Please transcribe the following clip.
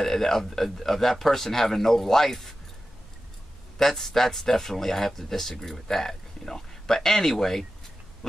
Of that person having no life, that's definitely, I have to disagree with that, you know. But anyway,